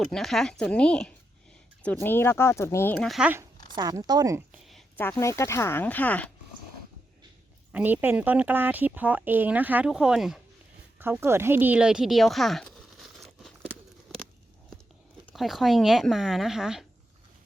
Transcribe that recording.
ดนะคะ จุดนี้ จุดนี้แล้วก็จุดนี้นะคะ3ต้น จากในกระถางค่ะ อันนี้เป็นต้นกล้าที่เพาะเองนะคะ ทุกคน เขาเกิดให้ดีเลยทีเดียวค่ะ ค่อยๆแงะมานะคะ